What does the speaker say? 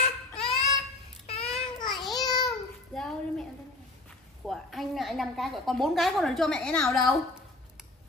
Đâu mẹ của anh là anh 5 cái, còn 4 cái con là cho mẹ cái nào đâu.